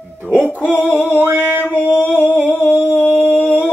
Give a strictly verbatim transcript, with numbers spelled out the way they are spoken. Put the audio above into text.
どこへも。